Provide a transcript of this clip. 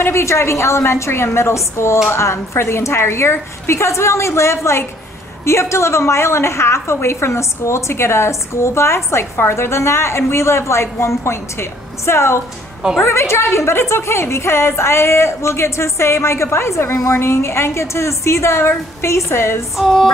Going to be driving elementary and middle school for the entire year because we only live like, you have to live a mile and a half away from the school to get a school bus, like farther than that, and we live like 1.2. So we're gonna be driving, but it's okay because I will get to say my goodbyes every morning and get to see their faces.